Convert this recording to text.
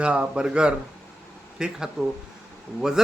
Burger हे खातो. वजन.